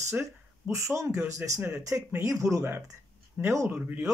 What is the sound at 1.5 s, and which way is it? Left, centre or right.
Speech, right.